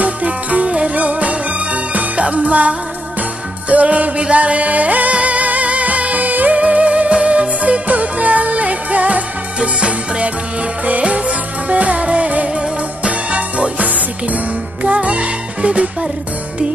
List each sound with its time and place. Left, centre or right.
0.0 s music: right
6.6 s music: right